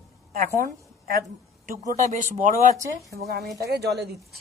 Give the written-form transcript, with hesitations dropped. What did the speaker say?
এখন টুকরোটা বেশ বড় আছে এবং আমি এটাকে জলে দিচ্ছি।